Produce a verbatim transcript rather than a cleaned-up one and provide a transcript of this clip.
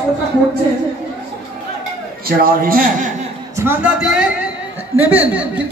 করছেন, হ্যাঁ, ছান্দা দিয়ে নেবেন।